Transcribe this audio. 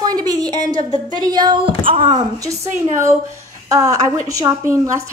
Going to be the end of the video. Just so you know, I went shopping last